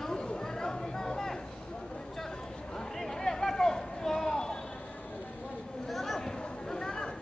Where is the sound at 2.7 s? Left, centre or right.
Centre.